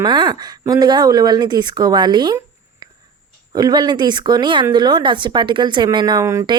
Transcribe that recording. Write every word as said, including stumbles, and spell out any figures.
ముందుగా ఉలవల్ని తీసుకోవాలి. ఉలవల్ని తీసుకొని అందులో డస్ట్ పార్టికల్స్ ఏమైనా ఉంటే.